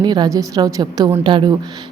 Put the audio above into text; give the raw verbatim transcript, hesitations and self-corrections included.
రాజేశ్వరరావు చెప్తూ ఉంటాడు.